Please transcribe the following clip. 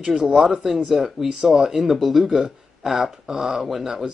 Features a lot of things that we saw in the Beluga app when that was